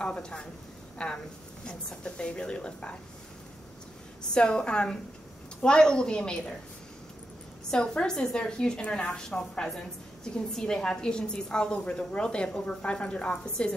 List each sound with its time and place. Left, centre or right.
0.0 s a woman's voice: centre
4.3 s a woman's voice: centre
7.7 s a woman's voice: centre